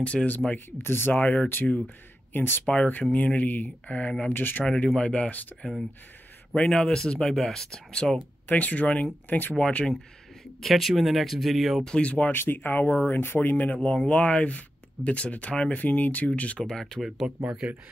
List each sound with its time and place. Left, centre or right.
0.0 s speech: left
0.7 s speech: left
2.3 s speech: left
2.6 s speech: centre
4.3 s speech: left
4.9 s speech: centre
5.6 s speech: centre
8.5 s speech: left
10.6 s speech: centre
11.8 s speech: centre
12.3 s speech: left
16.5 s speech: centre
17.4 s speech: centre